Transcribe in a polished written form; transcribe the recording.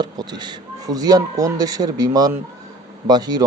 25। Fujian কোন দেশের বিমানবাহী?